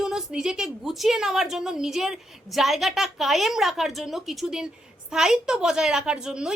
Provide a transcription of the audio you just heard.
ইউনূস নিজেকে গুছিয়ে নেওয়ার জন্য, নিজের জায়গাটা কায়েম রাখার জন্য, কিছুদিন স্থায়িত্ব বজায় রাখার জন্য।